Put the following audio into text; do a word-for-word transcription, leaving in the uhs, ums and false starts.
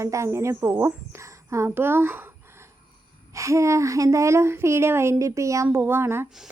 അങ്ങനെ പോവും. അപ്പോൾ എന്തായാലും video wind up ചെയ്യാൻ പോവാണ്.